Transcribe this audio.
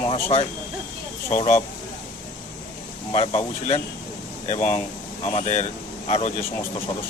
মহাশয় সৌরভ বাবু ছিলেন এবং আমাদের আরও যে সমস্ত সদস্য।